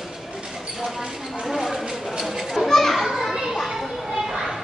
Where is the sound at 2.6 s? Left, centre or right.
Centre.